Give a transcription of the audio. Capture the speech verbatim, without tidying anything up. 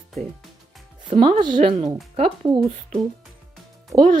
Смажену капусту.